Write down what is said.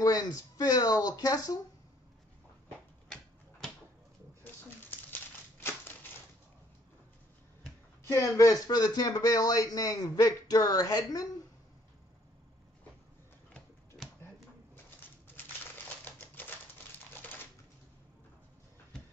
Penguins, Phil Kessel. Canvas for the Tampa Bay Lightning, Victor Hedman.